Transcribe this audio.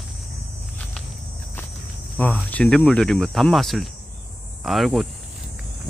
와, 진딧물들이 뭐 단맛을 알고.